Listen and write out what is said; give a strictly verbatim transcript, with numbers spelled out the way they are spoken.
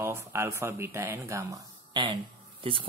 Of alpha, beta and gamma, and this.